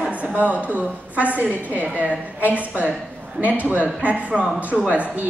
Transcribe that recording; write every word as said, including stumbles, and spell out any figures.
Responsible to facilitate the expert network platform towards.